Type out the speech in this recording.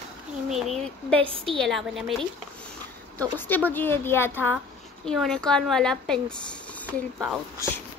ये मेरी बेस्टी है लावण्या मेरी, तो उसने मुझे ये दिया था यूनिकॉर्न वाला पेंसिल पाउच।